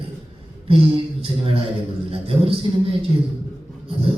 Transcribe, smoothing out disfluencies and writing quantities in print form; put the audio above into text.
ഇപ്പം ഈ സിനിമയുടെ കാര്യം പറഞ്ഞില്ല, അദ്ദേഹം ഒരു സിനിമ ചെയ്തു, അത്.